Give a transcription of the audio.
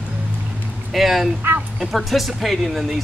And participating in these.